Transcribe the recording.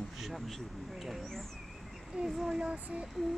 Chargé mon camion. Ils vont lancer où?